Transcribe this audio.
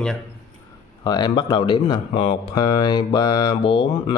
Nha. Rồi em bắt đầu đếm nè, 1 2 3 4.